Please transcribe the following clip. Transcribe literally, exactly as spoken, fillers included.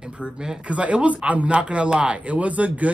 Improvement. Cause like it was, I'm not gonna lie, it was a good